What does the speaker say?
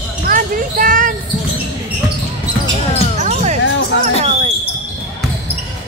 Come on, defense! Alex, come on, Alex.